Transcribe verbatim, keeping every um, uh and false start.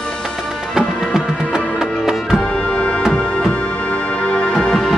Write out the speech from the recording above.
(no speech)